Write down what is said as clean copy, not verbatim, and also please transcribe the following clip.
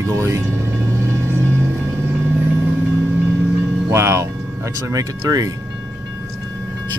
Wow. Actually make it 3.